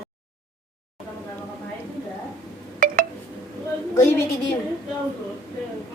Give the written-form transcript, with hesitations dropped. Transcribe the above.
Gayı bekledim.